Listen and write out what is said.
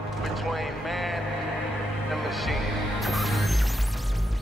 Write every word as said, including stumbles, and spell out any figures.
Between man and machine.